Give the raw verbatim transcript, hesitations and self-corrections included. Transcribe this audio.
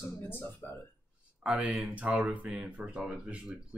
Some good stuff about it. I mean, tile roofing, first off, it's visually